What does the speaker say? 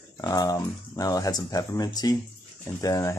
I had some peppermint tea, and then I